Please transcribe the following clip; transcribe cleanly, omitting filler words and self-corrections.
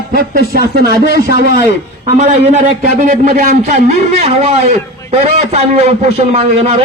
फक्त शासन आदेश हवा आहे आम्हाला, येणाऱ्या कॅबिनेटमध्ये आमचा निर्णय हवा आहे, तरच आम्ही उपोषण मागे घेणार.